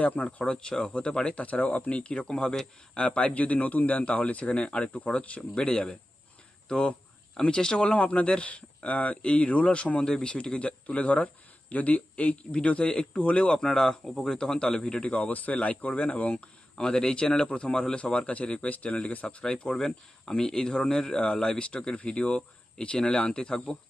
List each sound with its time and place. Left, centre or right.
0.0 s speech: left
1.4 s speech: left
13.6 s speech: centre; by 16.4 s left
16.7 s speech: centre